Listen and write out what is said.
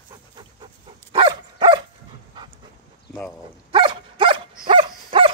No.